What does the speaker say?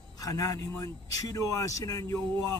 하나님은 치료하시는 여호와.